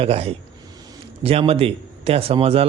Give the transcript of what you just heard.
आहे, ज्यामध्ये त्या समाजाला.